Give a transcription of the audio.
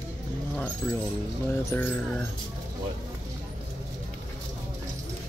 Not real leather. What?